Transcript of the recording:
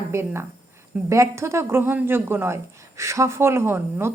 না। ব্যর্থতা গ্রহণযোগ্য নয়। সফল হন।